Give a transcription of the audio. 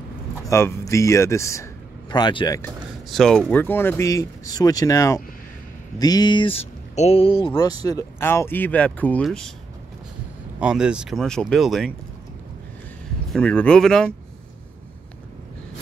Of the this project. So we're going to be switching out these old rusted out evap coolers on this commercial building. We're going to be removing them.